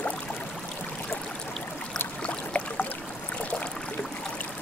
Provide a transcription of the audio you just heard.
(no speech)